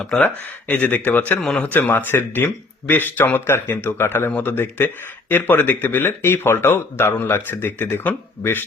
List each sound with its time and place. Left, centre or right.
0.2 s speech: left
1.4 s a man's voice: centre
1.8 s speech: left